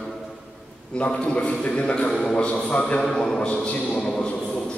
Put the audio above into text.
nampitondra fitenena ka nanao azafady aho, manao azatsiny, manao azafody.